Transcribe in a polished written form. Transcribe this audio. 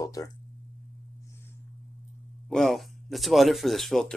Filter. Well, that's about it for this filter.